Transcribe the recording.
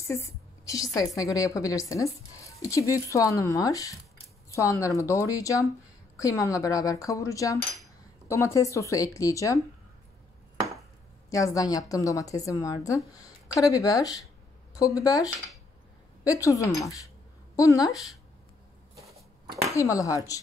Siz kişi sayısına göre yapabilirsiniz. 2 büyük soğanım var. Soğanlarımı doğrayacağım. Kıymamla beraber kavuracağım. Domates sosu ekleyeceğim. Yazdan yaptığım domatesim vardı. Karabiber, pul biber ve tuzum var. Bunlar kıymalı harç.